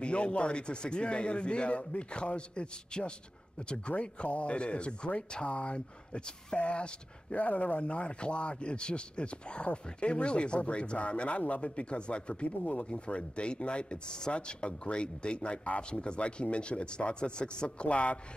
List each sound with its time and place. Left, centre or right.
0.0 s speech: left
7.3 s speech: left
7.8 s speech: left